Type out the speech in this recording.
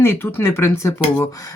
Тут не принципово.